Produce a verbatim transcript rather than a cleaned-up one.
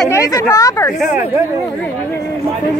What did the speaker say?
Nathan Roberts. Yeah, yeah, yeah.